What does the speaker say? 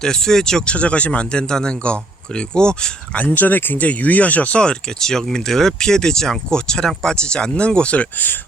수해 지역 찾아가시면 안 된다는 거, 그리고 안전에 굉장히 유의하셔서 이렇게 지역민들 피해되지 않고 차량 빠지지 않는 곳을